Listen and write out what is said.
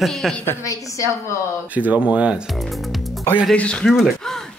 Nee, dat weet je zelf ook. Ziet er wel mooi uit. Oh ja, deze is gruwelijk.